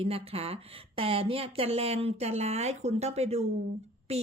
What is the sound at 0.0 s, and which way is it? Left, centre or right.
A woman's voice, right.